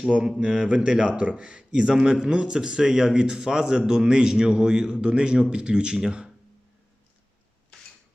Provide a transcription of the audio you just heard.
Вентилятор. І замикнув це все я від фази до нижнього підключення.